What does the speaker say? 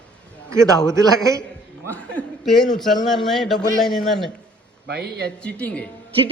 की धावतीला काही पेन उचलणार नाही, डबल लाईन येणार नाही. भाई, या चिटिंग आहे.